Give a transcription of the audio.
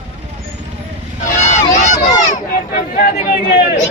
ವಿರೋಧಿಗಳಿಗೆ.